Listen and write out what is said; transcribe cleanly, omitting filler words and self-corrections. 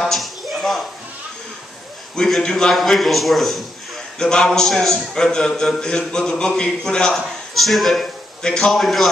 We could do like Wigglesworth. The Bible says, or the book he put out said that they called him to a